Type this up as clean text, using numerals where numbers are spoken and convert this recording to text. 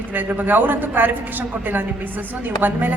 ಇದ್ರ ಬಗ್ಗೆ? ಅವರಂತೂ ಕ್ಲಾರಿಫಿಕೇಶನ್ ಕೊಟ್ಟಿಲ್ಲ ನಿಮ್ಮ ಮಿಸ್ಸಸ್. ನೀವು ಬಂದ್ಮೇಲೆ.